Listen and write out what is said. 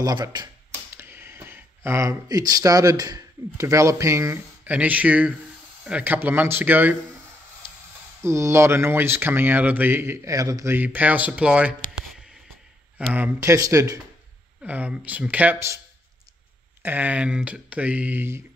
Luvvitt. It started developing an issue a couple of months ago. A lot of noise coming out of the power supply. Tested some caps, and the